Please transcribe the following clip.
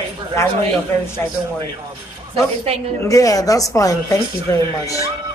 I know you're very shy, don't worry. So is that Yeah, that's fine. Thank you very much.